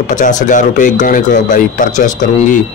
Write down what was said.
50,000 रुपये एक गाने को भाई परचेस करूंगी।